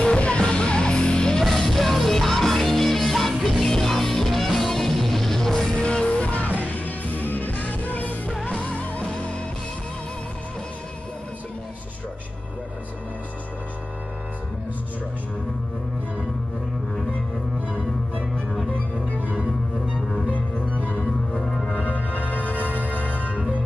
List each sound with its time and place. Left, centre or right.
0.0 s music: left
1.4 s music: centre
5.8 s music: left
6.6 s music: left
8.5 s music: left
18.7 s music: left
20.8 s music: left
21.3 s music: centre
21.7 s music: left